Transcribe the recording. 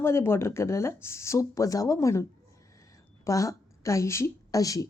मध्ये बॉर्डर करायला सोपं जावं म्हणून. पहा, काहीशी अशी.